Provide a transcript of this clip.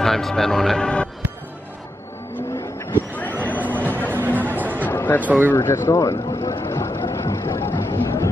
Time spent on it. That's what we were just on.